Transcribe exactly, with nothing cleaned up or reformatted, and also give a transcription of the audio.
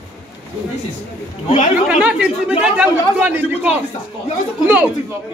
This is You cannot intimidate them with gun in the court. No.